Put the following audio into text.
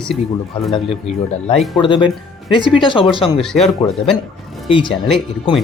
রেসিপিগুলো ভালো লাগলে ভিডিওটা লাইক করে দেবেন, রেসিপিটা সবার সঙ্গে শেয়ার করে দেবেন। এই চ্যানেলে এরকম।